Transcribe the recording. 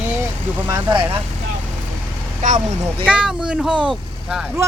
นี้อยู่ประมาณเท่าไหร่นะ96,000เอง 96,000 ใช่ รวม